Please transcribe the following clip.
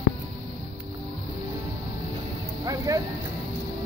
All right, we good?